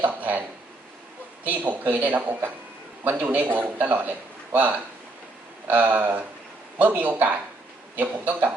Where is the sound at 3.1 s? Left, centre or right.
Right.